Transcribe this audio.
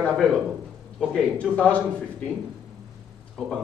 Available. Okay, in 2015, Open